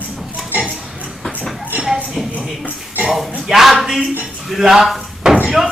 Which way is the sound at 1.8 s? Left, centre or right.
Centre.